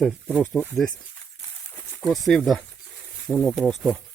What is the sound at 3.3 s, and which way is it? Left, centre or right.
Speech, centre.